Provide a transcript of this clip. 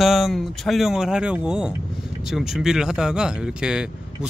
영상 촬영을 하려고 지금 준비를 하다가 이렇게.